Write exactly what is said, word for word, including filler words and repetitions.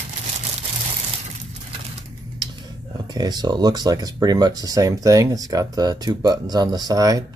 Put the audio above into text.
Okay, so it looks like it's pretty much the same thing. It's got the two buttons on the side.